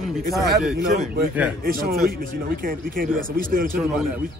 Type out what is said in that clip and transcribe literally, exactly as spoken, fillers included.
It's a habit, you know, but yeah. It's showing weakness. You know, we can't we can't do that. So we stay on each other about that. We.